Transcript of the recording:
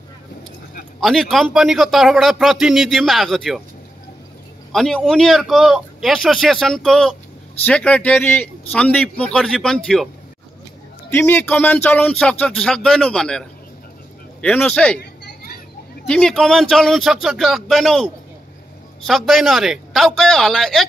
अनि कम्पनीको तर्फबाट प्रतिनिधि पनि आएको थियो। अनि उनीहरूको एसोसिएसनको सेक्रेटरी सन्दीप मुखर्जी पनि थियो। तिमी कमान चलाउन सक्छौ सक्दैनौ भनेर। हेर्नुहोस् है, तिमी कमान चलाउन सक्छौ सक्दैनौ, सक्दैन अरे, टाउकै हल्ला। एक।